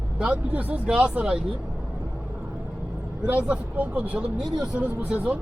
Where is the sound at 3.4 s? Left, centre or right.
Right.